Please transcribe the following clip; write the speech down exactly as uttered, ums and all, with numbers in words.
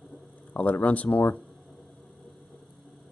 I'll let it run some more.